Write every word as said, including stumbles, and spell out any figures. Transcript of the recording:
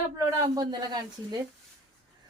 Upload ആകുമ്പോൾ ഇന്നലെ കാണിച്ചില്ലേ?